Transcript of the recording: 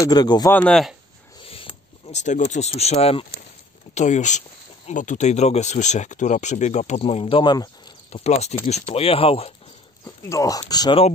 Segregowane. Z tego co słyszałem, to już, bo tutaj drogę słyszę, która przebiega pod moim domem, to plastik już pojechał do przerobu.